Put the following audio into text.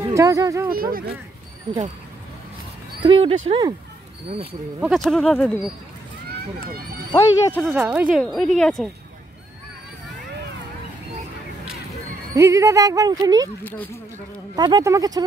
যাও যাও যাও, ওঠো, যাও। তুমি উঠেছো না? ওকে ছোটটাতে দিব। ওই যে ছোটটা, ওই যে ওইদিকে আছে। দিদি দাদা একবার উঠে নি, তারপরে তোমাকে ছোট।